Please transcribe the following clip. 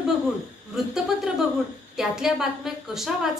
बघून, वृत्तपत्र बघून त्यातल्या बातम्या कशा.